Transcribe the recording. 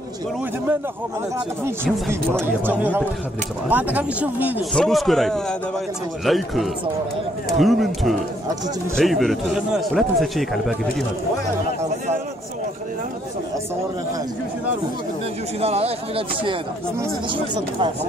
والولد مالنا اخو من هادشي. ينصح الخبراء اليابانيين باتخاذ الإجراءات. Subscribe، like، comment، favorite. ولا تنسى تشيك على باقي فيديوهاتنا. صورنا الحاجة. نجيو شي نهار، نجيو شي نهار على يخلي هذا الشيء هذا. ما نزيدش 5 دقائق.